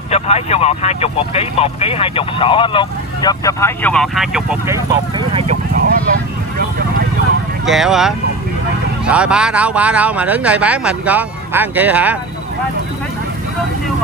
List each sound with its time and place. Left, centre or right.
0.1 s speech: centre
5.3 s a sound: right
7.6 s speech: centre